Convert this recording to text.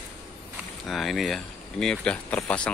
Nah ini ya, ini udah terpasang.